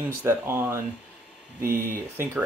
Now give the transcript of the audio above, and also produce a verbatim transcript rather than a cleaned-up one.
That on the Thinker.